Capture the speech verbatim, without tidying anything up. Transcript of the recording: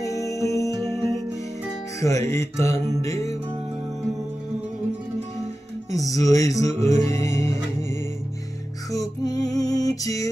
Khải tàn đêm rười rượi khúc chia.